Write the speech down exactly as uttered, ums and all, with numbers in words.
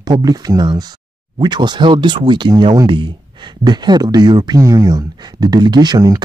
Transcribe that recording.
Public Finance, which was held this week in Yaoundé, the head of the European Union, the delegation in.